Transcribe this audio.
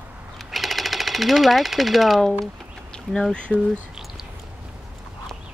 You like to go no shoes.